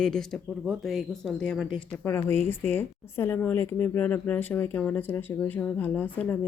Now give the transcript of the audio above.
এই ড্রেসটা পরবো। তো এই গোসল দিয়ে আমার ড্রেসটা পরা হয়ে গেছে। আসসালামু আলাইকুম ইমরান, আপনারা সবাই কেমন আছেন? আশা করি সবাই ভালো আছেন। আমি